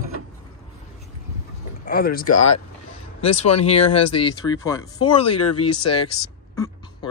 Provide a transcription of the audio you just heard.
Others got. This one here has the 3.4 liter V6.